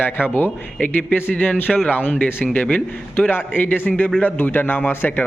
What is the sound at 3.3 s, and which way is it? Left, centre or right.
Speech, left.